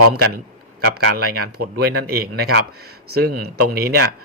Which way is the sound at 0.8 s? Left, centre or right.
Right.